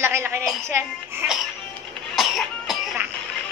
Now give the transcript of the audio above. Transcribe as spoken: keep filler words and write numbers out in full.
Laki-laki na siya.